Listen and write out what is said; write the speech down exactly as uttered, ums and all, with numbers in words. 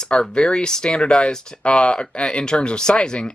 Are very standardized uh, in terms of sizing.